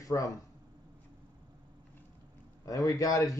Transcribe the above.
From. I think we got it.